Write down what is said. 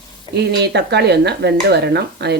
ഇനി തക്കാളി ഒന്ന് വെന്ത് വരണം.